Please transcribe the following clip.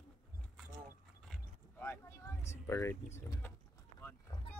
Separate ni sila.